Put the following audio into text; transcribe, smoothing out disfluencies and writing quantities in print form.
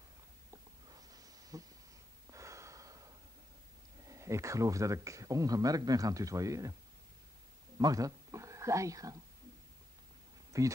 Ik geloof dat ik ongemerkt ben gaan tutoyeren. Mag dat? Ga je gang. Vind je het